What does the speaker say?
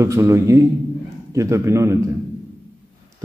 Δοξολογεί και ταπεινώνεται.